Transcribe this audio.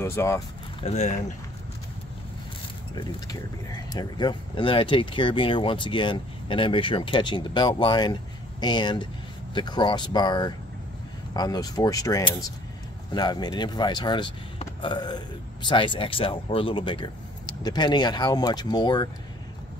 Those off, and then what do I do with the carabiner? There we go. And then I take the carabiner once again, and I make sure I'm catching the belt line and the crossbar on those four strands. And now I've made an improvised harness, size XL or a little bigger, depending on how much more.